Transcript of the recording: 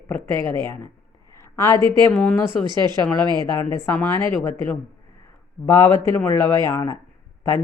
പ്രത്യേകതയാണ്. ആദ്യത്തെ മൂന്ന് സുവിശേഷങ്ങളും ഏതാണ്ട് സമാന രൂപത്തിലും ഭാവത്തിലുമുള്ളവയാണ്.